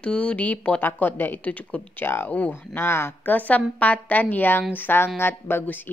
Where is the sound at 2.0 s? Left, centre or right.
Left.